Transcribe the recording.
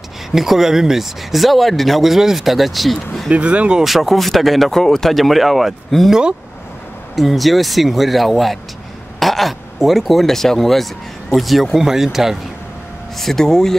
Niko biba bimeze. Za award ntabwo ziba zifite agaciro. Bivuze ngo ushobora kuba ufite agahinda ko utajya muri award. No, njyewe sinkorera award. Uwo ariko wowe ndashaka nkubaze, ugiye kumpa interview, siduhuye?